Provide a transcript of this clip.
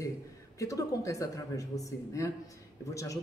Porque tudo acontece através de você, né? Eu vou te ajudar.